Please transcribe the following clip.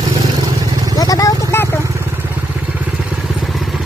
Data ba ukit dato?